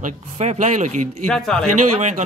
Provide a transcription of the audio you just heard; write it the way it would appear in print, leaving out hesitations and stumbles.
Like, fair play, like, you knew you weren't going.